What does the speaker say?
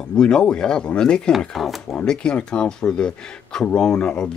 We know we have them, and they can't account for them. They can't account for the corona of